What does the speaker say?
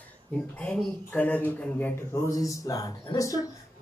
In any color you can get roses plant. Understood?